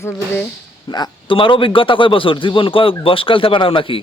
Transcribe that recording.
না, তোমার অভিজ্ঞতা কয় বছর? জীবন কয় বয়সকাল থেকে বানাও নাকি?